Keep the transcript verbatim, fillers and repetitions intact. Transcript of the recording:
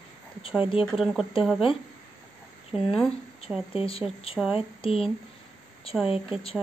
তো ছয় দিয়ে পূরণ করতে হবে। শূন্য, ছয় তিরিশের ছয়, তিন, ছয় একে ছয়।